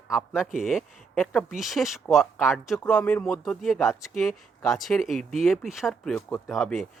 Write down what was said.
আপনাকে একটা বিশেষ কার্যক্রমের মধ্য দিয়ে গাছের এই ডিএপি সার প্রয়োগ করতে হবে।